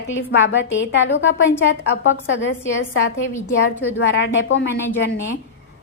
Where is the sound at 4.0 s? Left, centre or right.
Left.